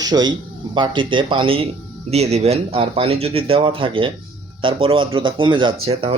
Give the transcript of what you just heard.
অবশ্যই বাটিতে পানি দিয়ে দিবেন। আর পানি যদি দেওয়া থাকে তারপরেও আর্দ্রতা কমে যাচ্ছে, তাহলে।